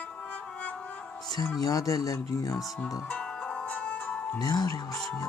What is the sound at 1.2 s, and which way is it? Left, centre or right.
Music, left.